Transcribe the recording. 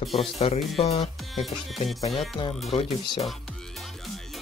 Это просто рыба, это что-то непонятное, вроде все.